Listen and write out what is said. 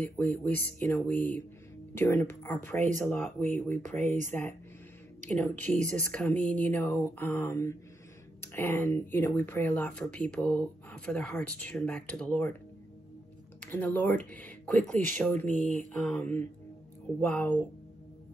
We during our praise a lot, we praise that, Jesus coming, and, we pray a lot for people, for their hearts to turn back to the Lord. And the Lord quickly showed me, while